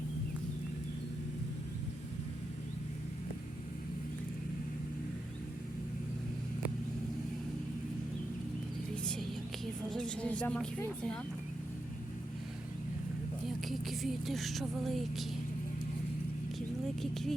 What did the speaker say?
Подивіться, які величезні квіти. Які квіти, що великі. Які великі квіти.